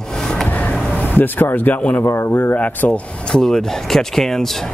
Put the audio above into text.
This car's got one of our rear axle fluid catch cans.